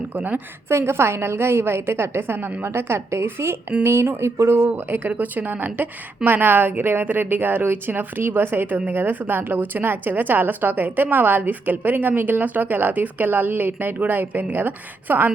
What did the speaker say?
అనుకున్నాను. సో ఇంకా ఫైనల్గా ఇవైతే కట్టేసాను అనమాట. కట్టేసి నేను ఇప్పుడు ఎక్కడికి వచ్చున్నానంటే మన రేవంత్ రెడ్డి గారు ఇచ్చిన ఫ్రీ బస్ అయితే ఉంది కదా, సో దాంట్లో కూర్చుని యాక్చువల్గా చాలా స్టాక్ అయితే మా వాళ్ళు తీసుకెళ్ళిపోయారు. ఇంకా మిగిలిన స్టాక్ ఎలా తీసుకెళ్ళాలి, లేట్ నైట్ కూడా అయిపోయింది కదా. సో.